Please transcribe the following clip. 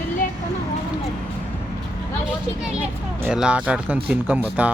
ಎಲ್ಲ ಆಟ ಆಡ್ಕೊಂಡು ತಿನ್ಕೊಂಬತ್ತಾ.